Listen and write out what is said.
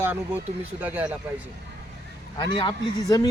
अनुभव तुम्ही सुद्धा घ्यायला पाहिजे. आणि आपली जी जमीन.